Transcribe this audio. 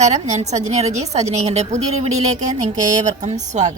നമസ്കാരം, ഞാൻ സജിനി റജി. സജിനീഹന്റെ പുതിയൊരു വീഡിയോയിലേക്ക് നിങ്ങൾക്ക് ഏവർക്കും സ്വാഗതം.